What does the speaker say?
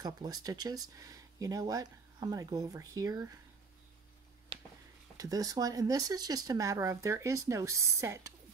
Couple of stitches. You know what? I'm going to go over here to this one, and this is just a matter of there is no set